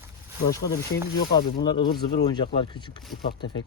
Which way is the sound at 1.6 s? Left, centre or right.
Centre.